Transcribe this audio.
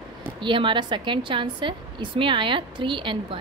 ये हमारा second chance है, इसमें आया 3 एंड 1।